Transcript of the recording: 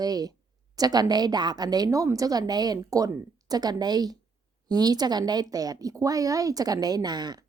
ย จักอันใดดาก อันใดนม จักอันใดอันก้น จักอันใดหี จักอันใดแตด อีควายเอ้ย จักอันใดหน้า